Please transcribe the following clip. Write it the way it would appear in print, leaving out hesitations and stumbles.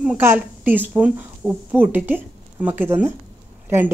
1/4 teaspoon ഉപ്പും ഇട്ടിട്ട് നമുക്കിതൊന്ന് 2